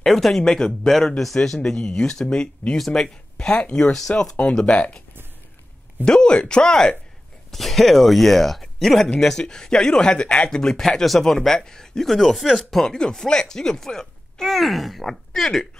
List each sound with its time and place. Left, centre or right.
0.0 s speech: centre
3.7 s speech: centre
4.6 s speech: left
6.0 s speech: left
7.5 s speech: centre
9.4 s speech: centre
10.5 s speech: centre